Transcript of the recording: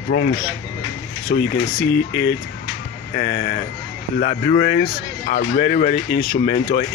Bronx. So you can see it. Liberians are really, really instrumental.